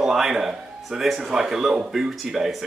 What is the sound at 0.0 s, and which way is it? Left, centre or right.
Speech, centre.